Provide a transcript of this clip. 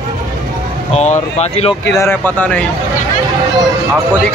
और बाकी लोग किधर है पता नहीं। आपको दिखा।